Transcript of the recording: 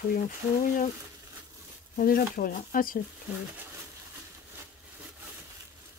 Fouille, on fouille. On a déjà plus rien. Ah si, attendez.